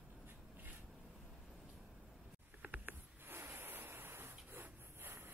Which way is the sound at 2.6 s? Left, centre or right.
Right.